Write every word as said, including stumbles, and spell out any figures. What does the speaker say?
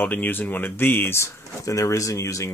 In using one of these than there is in using.